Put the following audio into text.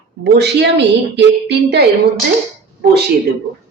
বসিয়ে আমি কেক টিনটা এর মধ্যে বসিয়ে দেব।